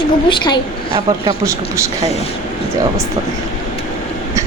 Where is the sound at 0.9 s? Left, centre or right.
Centre.